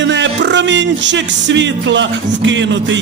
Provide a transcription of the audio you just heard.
Не промінчик світла вкинутий.